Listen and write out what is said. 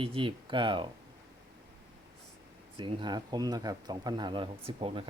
29 สิงหาคมนะครับ 2566 นะครับ